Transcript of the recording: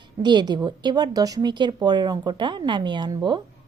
দিয়ে দিব। এবার দশমিকের পরের অঙ্কটা নামিয়ে আনবো।